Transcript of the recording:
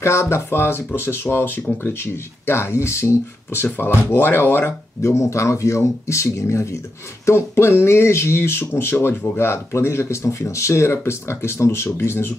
Cada fase processual se concretize. E aí sim você fala, agora é a hora de eu montar no avião e seguir minha vida. Então planeje isso com seu advogado, planeje a questão financeira, a questão do seu business, o